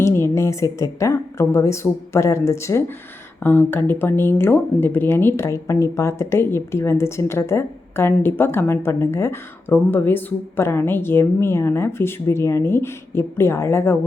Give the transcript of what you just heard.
மீன் எண்ணெயை சேர்த்துக்கிட்டேன். ரொம்பவே சூப்பராக இருந்துச்சு. கண்டிப்பாக நீங்களும் இந்த பிரியாணி ட்ரை பண்ணி பார்த்துட்டு எப்படி வந்துச்சுன்றதை கண்டிப்பாக கமெண்ட் பண்ணுங்கள். ரொம்பவே சூப்பரான எம்மியான ஃபிஷ் பிரியாணி எப்படி அழகாக.